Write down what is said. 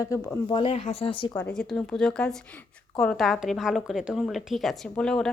বলে হাসাহাসি করে যে তুমি পুজোর কাজ করো তাড়াতাড়ি ভালো করে। তখন বলে ঠিক আছে বলে ওরা।